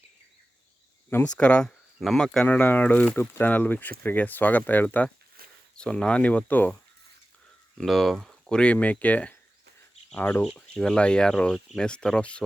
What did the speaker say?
ನಮಸ್ಕಾರ, ನಮ್ಮ ಕನ್ನಡ ನಾಡು YouTube channel ವೀಕ್ಷಕರಿಗೆ ಸ್ವಾಗತ ಹೇಳ್ತಾ, ಸೊ ನಾನಿವತ್ತು ಒಂದು ಕುರಿ, ಮೇಕೆ, ಆಡು ಇವೆಲ್ಲ ಯಾರು ಮೇಯಿಸ್ತಾರೋ.